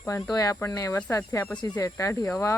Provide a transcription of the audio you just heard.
પણ તોય આપણને વરસાદ થયા પછી જે ટાઢી હવા.